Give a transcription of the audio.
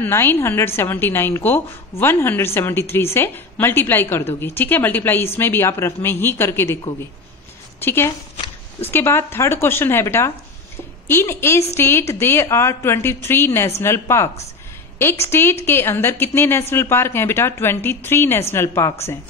979 को 173 से मल्टीप्लाई कर दोगे, ठीक है। मल्टीप्लाई इसमें भी आप रफ में ही करके देखोगे, ठीक है। उसके बाद थर्ड क्वेश्चन है बेटा, in a state there are 23 national parks. एक स्टेट के अंदर कितने नेशनल पार्क हैं बेटा? 23 नेशनल पार्क्स हैं।